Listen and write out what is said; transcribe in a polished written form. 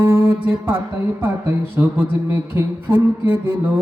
যে পাতায় পাতায় সবুজ মেখে ফুলকে দিল।